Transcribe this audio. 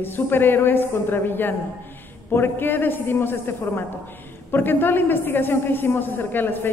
Superhéroes contra villano. ¿Por qué decidimos este formato? Porque en toda la investigación que hicimos acerca de las fake